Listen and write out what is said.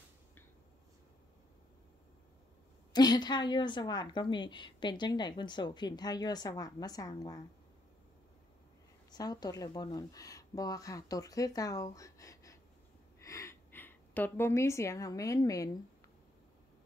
ท่ายั่วสวาทก็มี เป็นจั่งใดคุณโสภิน ท่ายั่วสวาทมาสร้างว่า เซาตดแล้วบ่นน บ่ค่ะ ตดคือเก่า ตดบ่มีเสียงหังเหม็นเหม็น